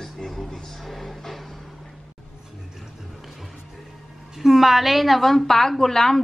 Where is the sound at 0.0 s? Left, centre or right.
Centre.